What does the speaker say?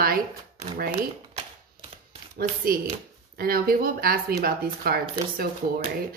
Like, all right. Let's see. I know people have asked me about these cards. They're so cool, right?